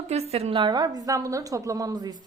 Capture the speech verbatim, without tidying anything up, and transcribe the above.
Gösterimler var. Bizden bunları toplamamızı istiyor.